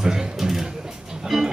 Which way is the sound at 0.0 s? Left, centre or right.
Centre.